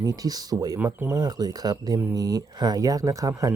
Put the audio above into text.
มีดที่สวยมากๆเลยครับเล่มนี้หายากนะครับหา